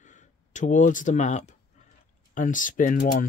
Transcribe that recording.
towards the map and spin once.